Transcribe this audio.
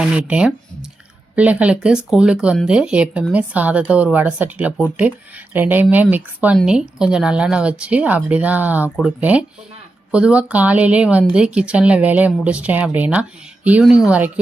பண்ணிட்டேன். பிள்ளைகளுக்கு ஸ்கூலுக்கு வந்து எப்பவுமே சாதத்தை ஒரு வடை சட்டியில் போட்டு ரெண்டையுமே மிக்ஸ் பண்ணி கொஞ்சம் நல்லெண்ணெய் வச்சு அப்படி தான் கொடுப்பேன். பொதுவாக காலையிலே வந்து கிச்சனில் வேலையை முடிச்சிட்டேன் அப்படின்னா ஈவினிங் வரைக்கும்.